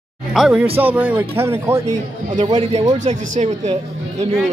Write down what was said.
All right, we're here celebrating with Kevin and Courtney on their wedding day. What would you like to say with the newlyweds?